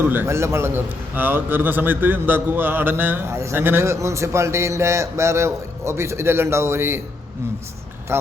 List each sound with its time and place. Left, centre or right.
0.1 s a man's voice: right
8.1 s a man's voice: right